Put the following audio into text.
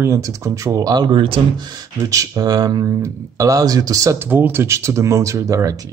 Oriented control algorithm, which allows you to set voltage to the motor directly.